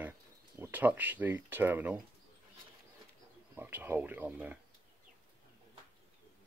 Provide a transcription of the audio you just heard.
We'll touch the terminal. I have to hold it on there.